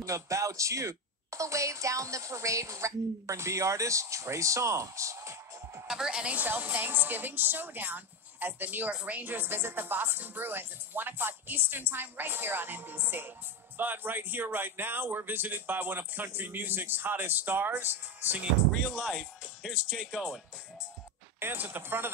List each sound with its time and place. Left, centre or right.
0.0 s a woman's voice: right
5.9 s speech: centre
6.2 s a woman's voice: right
9.2 s speech: right
18.7 s speech: centre
19.7 s speech: centre
21.4 s speech: right